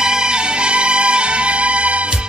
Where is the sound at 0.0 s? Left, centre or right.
Centre.